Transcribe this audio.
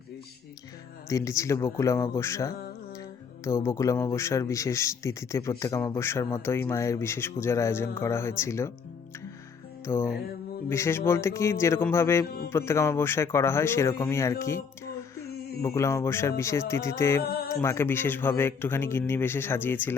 দিনটি ছিল বকুল অমাবস্যা। তো বকুল অমাবস্যার বিশেষ তিথিতে প্রত্যেক অমাবস্যার মতোই মায়ের বিশেষ পূজার আয়োজন করা হয়েছিল। তো বিশেষ বলতে কি, যেরকমভাবে প্রত্যেক অমাবস্যায় করা হয় সেরকমই আর কি। বকুল অমাবস্যার বিশেষ তিথিতে মাকে বিশেষভাবে একটুখানি গিন্নি বেশে সাজিয়েছিলাম।